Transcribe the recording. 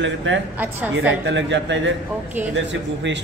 लगता है। अच्छा, ये रायता लग जाता है इधर। ओके। इधर से बुफे।